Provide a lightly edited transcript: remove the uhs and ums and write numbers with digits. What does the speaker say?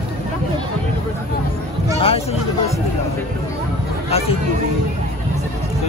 Ah, sa university lang. Ah, St. Louis.